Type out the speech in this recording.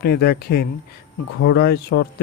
আপনি দেখেন ঘোড়ায় চড়তে।